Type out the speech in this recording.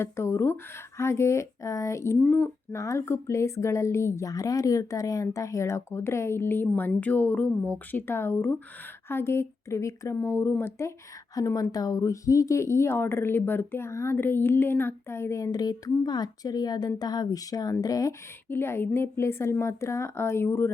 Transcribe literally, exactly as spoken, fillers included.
ಅವರು. ಹಾಗೆ ಇನ್ನೂ ನಾಲ್ಕು ಪ್ಲೇಸ್ಗಳಲ್ಲಿ ಯಾರ್ಯಾರು ಇರ್ತಾರೆ ಅಂತ ಹೇಳೋಕ್ಕೋದ್ರೆ ಇಲ್ಲಿ ಮಂಜು ಅವರು, ಮೋಕ್ಷಿತಾ ಅವರು, ಹಾಗೆ ತ್ರಿವಿಕ್ರಮ್ ಅವರು ಮತ್ತು ಹನುಮಂತ ಅವರು, ಹೀಗೆ ಈ ಆರ್ಡ್ರಲ್ಲಿ ಬರುತ್ತೆ. ಆದರೆ ಇಲ್ಲೇನಾಗ್ತಾ ಇದೆ ಅಂದರೆ ತುಂಬ ಅಚ್ಚರಿಯಾದಂತಹ ವಿಷಯ ಅಂದರೆ ಇಲ್ಲಿ ಐದನೇ ಪ್ಲೇಸಲ್ಲಿ ಮಾತ್ರ ಇವರು.